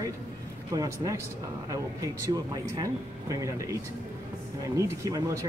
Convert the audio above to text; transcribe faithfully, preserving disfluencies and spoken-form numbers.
Going on to the next, uh, I will pay two of my ten, putting me down to eight. And I need to keep my military.